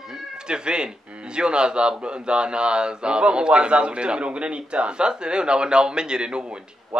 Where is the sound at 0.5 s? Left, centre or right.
Right.